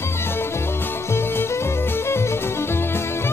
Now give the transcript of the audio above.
(no speech)